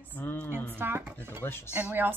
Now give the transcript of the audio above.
In stock. They're delicious. And we also